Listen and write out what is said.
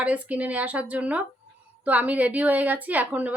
কিনে নিয়ে আসার জন্য। তো আমি রেডি হয়ে গেছি এখন।